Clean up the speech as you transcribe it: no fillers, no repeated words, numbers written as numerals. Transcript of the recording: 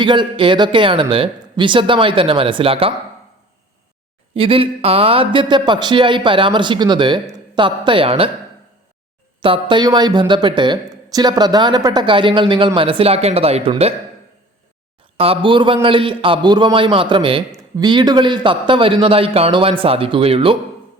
ഏതൊക്കെയാണെന്ന് വിശദമായി തന്നെ മനസ്സിലാക്കാം. ഇതിൽ ആദ്യത്തെ പക്ഷിയായി പരാമർശിക്കുന്നത് തത്തയാണ്. തത്തയുമായി ബന്ധപ്പെട്ട് ചില പ്രധാനപ്പെട്ട കാര്യങ്ങൾ നിങ്ങൾ മനസ്സിലാക്കേണ്ടതായിട്ടുണ്ട്. അപൂർവങ്ങളിൽ അപൂർവമായി മാത്രമേ വീടുകളിൽ തത്ത വരുന്നതായി കാണുവാൻ സാധിക്കുകയുള്ളൂ.